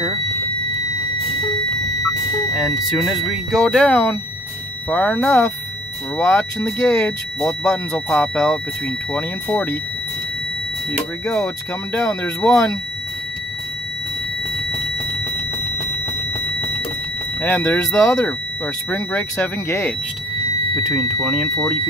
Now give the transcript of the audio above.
And as soon as we go down far enough, we're watching the gauge, both buttons will pop out between 20 and 40. Here we go, it's coming down. There's one. And there's the other. Our spring brakes have engaged between 20 and 40